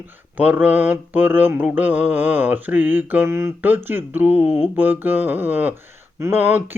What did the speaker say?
పరాత్పర మృడా Srikanta చిద్రూపక.